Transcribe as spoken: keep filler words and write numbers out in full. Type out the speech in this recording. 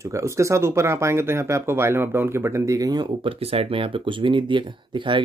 चुका है। उसके साथ ऊपर आप आएंगे तो यहाँ पे आपको volume up down के बटन दी गई हैं। ऊपर की साइड में यहाँ पे कुछ भी नहीं दिया दिखाया।